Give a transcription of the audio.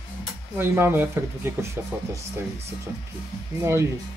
No i mamy efekt długiego światła też z tej soczewki. No i